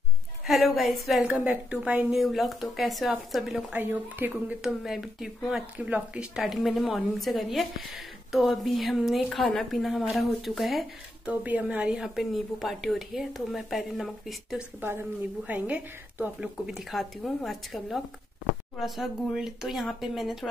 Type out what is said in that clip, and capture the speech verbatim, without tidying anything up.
Hello guys, welcome back to my new vlog. तो कैसे हो आप सभी लोग? I hope ठीक होंगे। तो मैं भी ठीक हूँ। आज की व्लॉग की स्टार्टिंग मैंने मॉर्निंग से करी है। तो अभी हमने खाना पीना हमारा हो चुका है। तो अभी हमारे यहाँ पे नींबू पार्टी हो रही है। तो मैं पहले नमक पीसती हूँ, उसके बाद हम नींबू खाएंगे। तो आप लोग को भी दिखाती हूँ आज का व्लॉग। थोड़ा सा गुड़, तो यहाँ पे मैंने थोड़ा।